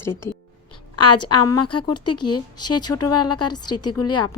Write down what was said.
স্মৃতি। আজ আম মাখা করতে গিয়ে সেই ছোটোবেলাকার স্মৃতিগুলি।